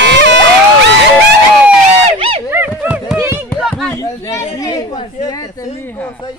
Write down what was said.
5 al 7. 5 al 7, mija.